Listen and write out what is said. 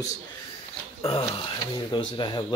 How many of those did I have left?